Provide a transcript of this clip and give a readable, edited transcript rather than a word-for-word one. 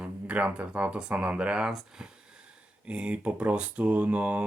Grand Theft Auto San Andreas. I po prostu no.